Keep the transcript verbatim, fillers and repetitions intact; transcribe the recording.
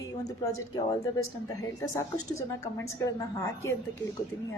ಈ ಒಂದು ಪ್ರಾಜೆಕ್ಟ್ಗೆ all the best ಅಂತ ಹೇಳ್ತಾ, ಸಾಕಷ್ಟು ಜನ ಕಮೆಂಟ್ಸ್ಗಳನ್ನು ಹಾಕಿ ಅಂತ ಕೇಳ್ಕೊತೀನಿ.